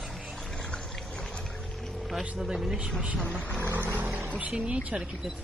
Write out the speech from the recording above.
Karşıda da güneş maşallah. O şey niye hiç hareket etmiyor?